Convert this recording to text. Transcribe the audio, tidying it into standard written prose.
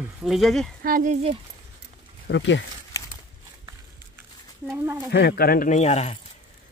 लीजिए जी। हाँ जी। रुकिए, नहीं मारेगा। करंट नहीं आ रहा है।